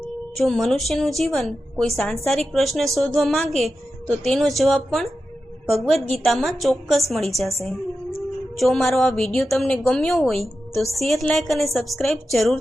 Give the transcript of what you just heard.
જો મનુષ્યનું જીવન કોઈ સાંસારિક પ્રશ્ન શોધવા માંગે તો તેનો જવાબ પણ ભગવદ્ ગીતામાં ચોક્કસ મળી જશે. જો મારો આ વિડીયો તમને ગમ્યો હોય તો શેર, લાઇક અને સબસ્ક્રાઈબ જરૂર.